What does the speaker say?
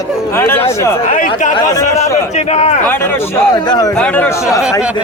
1800। এই টাকা ছাড়া বেচছি না। 1800, 1800।